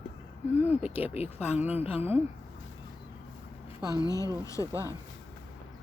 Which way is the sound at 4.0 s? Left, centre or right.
Centre.